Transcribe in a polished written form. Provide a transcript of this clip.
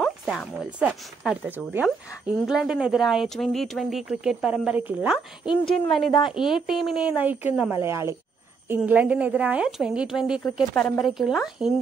Samuels. അടുത്ത ചോദ്യം, ഇംഗ്ലണ്ടിനെതിരായ 2020 ക്രിക്കറ്റ് പരമ്പരയ്ക്കുള്ള ഇന്ത്യൻ വനിതാ എ ടീമിനെ നയിക്കുന്ന മലയാളി. ഇംഗ്ലണ്ടിനെതിരായ 2020 ക്രിക്കറ്റ് പരമ്പരയ്ക്കുള്ള